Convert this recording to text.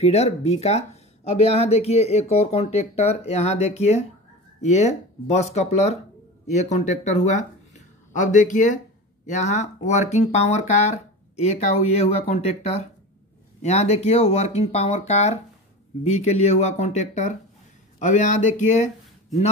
Feeder B का। अब यहाँ देखिए एक और कॉन्टेक्टर, यहाँ देखिए ये बस कपलर, ये कॉन्टेक्टर हुआ। अब देखिए यहाँ working power car ए का ये हुआ कॉन्टेक्टर। यहाँ देखिए working power car B के लिए हुआ कॉन्टेक्टर। अब यहाँ देखिए।